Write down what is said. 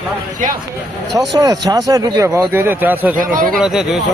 666 રૂપિયા ભાવ થયો છે. 406 નો ટુકડા છે, જોઈ.